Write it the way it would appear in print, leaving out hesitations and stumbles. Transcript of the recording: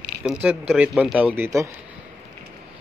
Concentrate ba ang tawag dito?